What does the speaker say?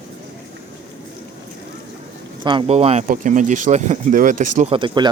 Так, буває, поки ми дійшли дивитись, слухати коляд.